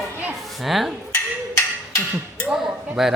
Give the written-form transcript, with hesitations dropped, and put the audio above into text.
હે ભાઈ.